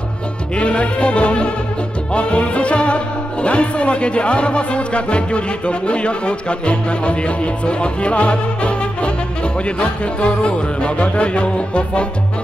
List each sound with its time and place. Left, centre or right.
0.6 s music: left
3.4 s speech: left